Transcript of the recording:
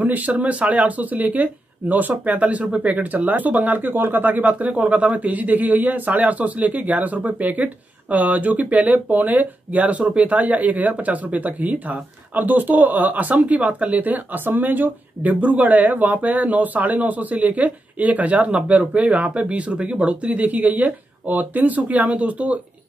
भुवनेश्वर में 850 से लेके 945 रुपए पैकेट चल रहा है। तो बंगाल के कोलकाता की बात करें, कोलकाता में तेजी देखी गई है, 850 से लेके 1100 रुपए पैकेट, जो कि पहले 1075 रुपए था या 1050 रुपए तक ही था। अब दोस्तों असम की बात कर लेते हैं। असम में जो डिब्रूगढ़ है वहां पे 950 से लेके 1090 रुपए, यहाँ पे 20 रुपए की बढ़ोतरी देखी गई है। और तिनसुकिया में दोस्तों